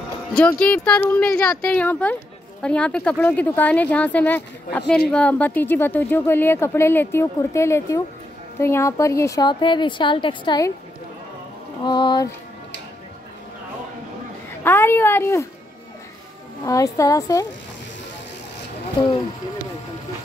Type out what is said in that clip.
जो कि इसका रूम मिल जाते हैं यहाँ पर। और यहाँ पे कपड़ों की दुकान है जहाँ से मैं अपने भतीजी भतीजों के लिए कपड़े लेती हूँ, कुर्ते लेती हूँ। तो यहाँ पर ये शॉप है विशाल टेक्सटाइल। और आ रही हूँ इस तरह से। तो।